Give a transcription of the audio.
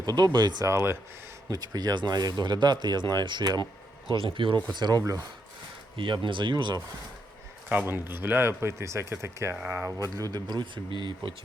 Подобається, але, ну, типу, я знаю, як доглядати, я знаю, що я кожних півроку це роблю, і я б не заюзав. Каву не дозволяю пити, всяке таке. А от люди беруть собі і потім.